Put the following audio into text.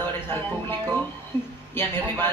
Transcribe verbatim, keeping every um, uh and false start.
Al público y a mi rival.